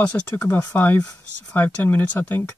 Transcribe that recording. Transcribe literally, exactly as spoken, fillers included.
Process took about five, five, ten minutes, I think.